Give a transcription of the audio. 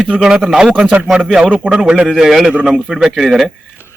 ರೈತರುಗಳ ಹತ್ರ ನಾವು ಕನ್ಸಲ್ಟ್ ಮಾಡಿದ್ವಿ, ಅವರು ಕೂಡ ಒಳ್ಳೆ ಹೇಳಿದ್ರು, ನಮ್ಗೆ ಫೀಡ್ಬ್ಯಾಕ್ ಹೇಳಿದ್ದಾರೆ.